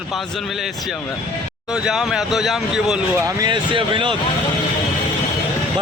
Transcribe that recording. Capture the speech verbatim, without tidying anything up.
পাঁচজন মিলে এসেছি আমরা। এত জাম, এত জাম, কি বলবো। আমি এসেছি, বিনোদ।